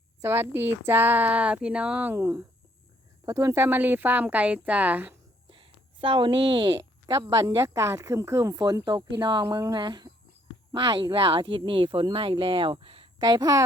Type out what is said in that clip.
สวัสดีจ้าพี่น้อง พ่อทุนแฟมิลี่ฟาร์มไก่จ้า เช้านี่กับบรรยากาศครึมๆฝนตกพี่น้องมึงฮะ มาอีกแล้วอาทิตย์นี้ฝนมาอีกแล้ว ไก่ผ้า